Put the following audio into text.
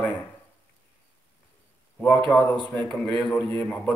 रहे हैं। हुआ क्या था उसमें, एक अंग्रेज़ और ये मोहब्बत।